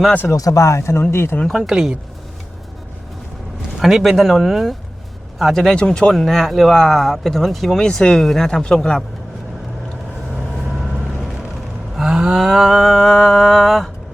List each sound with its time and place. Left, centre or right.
0.3 s speech: left
1.1 s speech: left
1.5 s speech: centre
3.8 s speech: centre
6.1 s speech: centre
7.8 s speech: centre
11.9 s a sound: centre
12.4 s speech: centre